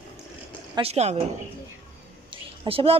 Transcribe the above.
अर्श कहाँ पे? अच्छा।